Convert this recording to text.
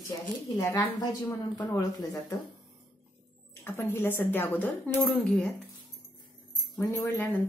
आहे. हिला रानभाजी म्हणून पण ओळखलं जातं. आपण हिला सध्या अगोदर निवडून घेऊयात. मग निवडल्यानंतर.